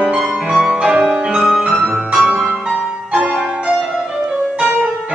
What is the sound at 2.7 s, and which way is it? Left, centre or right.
Music, right.